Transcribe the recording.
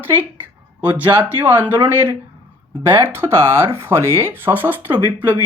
ও জাতীয় আন্দোলনের ব্যর্থতার ফলে সশস্ত্র বিপ্লবী।